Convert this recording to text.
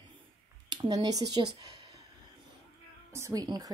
And then this is just sweet and